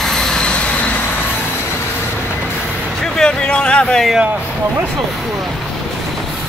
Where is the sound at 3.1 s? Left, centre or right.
Centre.